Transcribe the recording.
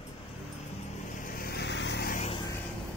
(no speech)